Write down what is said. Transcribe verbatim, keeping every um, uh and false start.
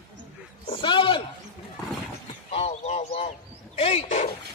Seven. Wow, wow, wow. Eight.